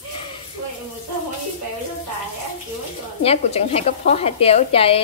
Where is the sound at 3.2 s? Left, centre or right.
Centre.